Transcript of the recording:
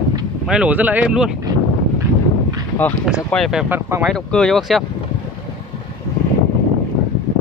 Máy nổ rất là êm luôn. Em sẽ quay về phần khoang máy động cơ cho bác xem.